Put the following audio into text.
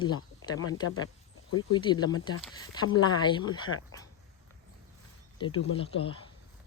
หรอก แต่มันจะแบบคุยคุยดินแล้วมันจะทำลายมันหัก เดี๋ยวดูมะละกอ